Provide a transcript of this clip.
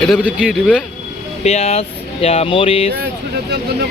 এটার ভিতরে কি দিবে? পেঁয়াজ, মরিচ।